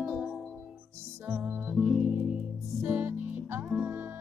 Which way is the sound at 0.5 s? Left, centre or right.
Right.